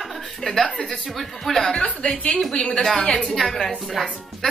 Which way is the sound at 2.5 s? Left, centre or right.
Left.